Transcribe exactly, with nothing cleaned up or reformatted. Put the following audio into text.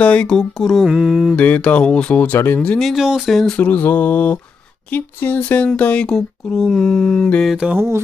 隊クックルンデータ放送チャレンジに挑戦するぞ。キッチン戦隊クックルンデータ放送。